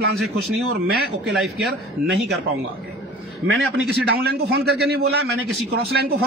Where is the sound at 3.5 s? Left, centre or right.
Right.